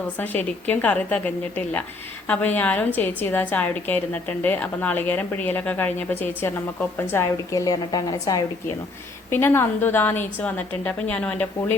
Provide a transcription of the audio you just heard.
ദിവസം ശരിക്കും കറി തികഞ്ഞിട്ടില്ല. അപ്പോൾ ഞാനും ചേച്ചി ഇതാ ചായ കുടിക്കാൻ ഇരുന്നിട്ടുണ്ട്. അപ്പോൾ നാളികേരം പിഴിയലൊക്കെ കഴിഞ്ഞപ്പോൾ ചേച്ചി പറഞ്ഞു നമുക്കൊപ്പം ചായ കുടിക്കല്ലേ പറഞ്ഞിട്ട് അങ്ങനെ ചായ കുടിക്കുന്നു. പിന്നെ നന്ദു ഇതാ നീച്ച് വന്നിട്ടുണ്ട്. അപ്പോൾ ഞാൻ അവന്റെ കുളി